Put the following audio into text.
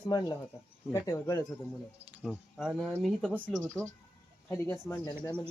मांडला होता कट्ट्यावर गळत होतं म्हणून. आणि मी इथं बसलो होतो खाली गॅस मांडलेला. मी म्हणलं.